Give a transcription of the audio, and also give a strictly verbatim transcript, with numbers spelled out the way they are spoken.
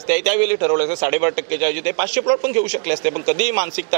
ते त्यावेळी ठरवलं असतं साडेबारा टक्केच्या ऐवजी ते पाचशे प्लॉट पण घेऊ शकले असते, पण कधीही मानसिकता.